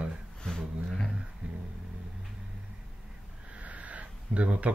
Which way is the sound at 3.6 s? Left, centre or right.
Right.